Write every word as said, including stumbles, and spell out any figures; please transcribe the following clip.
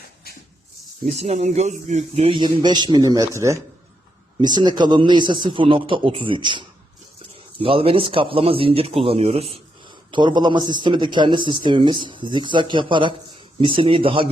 Misinanın göz büyüklüğü yirmi beş milimetre. Misina kalınlığı ise sıfır nokta otuz üç. Galvaniz kaplama zincir kullanıyoruz. Torbalama sistemi de kendi sistemimiz. Zikzak yaparak misineyi daha